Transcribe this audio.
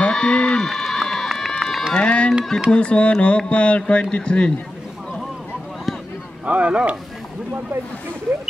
13 and People's One Hokbal 23. Hello.